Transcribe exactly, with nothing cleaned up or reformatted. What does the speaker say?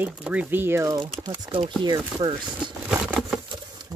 Big reveal. Let's go here first.